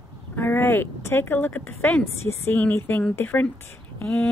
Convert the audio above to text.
All right, take a look at the fence. You see anything different?